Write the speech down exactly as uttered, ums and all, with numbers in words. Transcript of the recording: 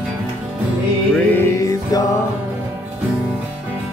Praise God.